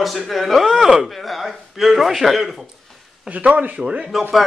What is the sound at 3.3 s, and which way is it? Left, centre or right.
Speech, right.